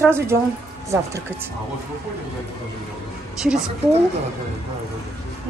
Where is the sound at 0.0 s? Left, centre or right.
Centre.